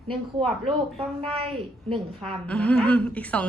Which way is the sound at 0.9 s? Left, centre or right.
Right.